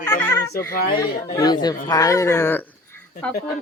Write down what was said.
มีเซอร์ไพรส์ มีเซอร์ไพรส์นะฮะ ขอบคุณ